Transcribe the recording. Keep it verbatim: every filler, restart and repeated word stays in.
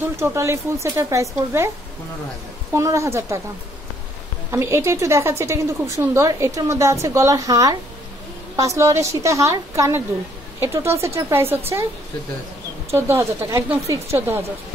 Totally ফুল সেটের price পড়বে পনেরো হাজার টাকা। আমি এটা একটু দেখাচ্ছি, এটা কিন্তু খুব সুন্দর। এটার মধ্যে আছে গলার হার, পাঁচ লোয়ারের সীতাহার, কানের দুল। এই টোটাল সেটের প্রাইস হচ্ছে চোদ্দ হাজার টাকা, একদম ফিক্স চোদ্দ হাজার।